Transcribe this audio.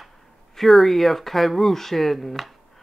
Fury of Kairyu-Shin.